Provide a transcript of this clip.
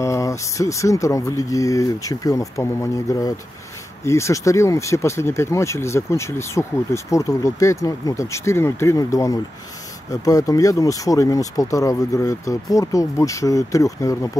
С Интером в Лиге Чемпионов, по-моему, они играют. И с Эшторилом все последние 5 матчей закончились сухую. То есть Порту выиграл 5-0, ну там 4-0, 3-0, 2-0. Поэтому я думаю, с форой минус 1,5 выиграет Порту. Больше трех, наверное,